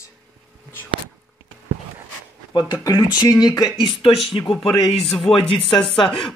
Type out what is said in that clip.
Подключение к источнику производится с.